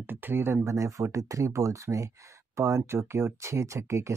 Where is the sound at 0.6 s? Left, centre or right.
Right.